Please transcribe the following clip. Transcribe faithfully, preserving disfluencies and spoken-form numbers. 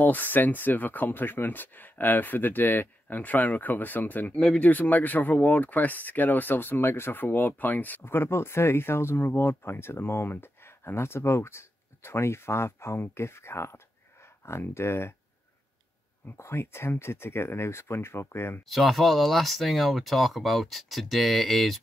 Sense of accomplishment uh, for the day and try and recover something. Maybe do some Microsoft reward quests, get ourselves some Microsoft reward points. I've got about thirty thousand reward points at the moment, and that's about a twenty-five pound gift card. And uh, I'm quite tempted to get the new SpongeBob game. So I thought the last thing I would talk about today is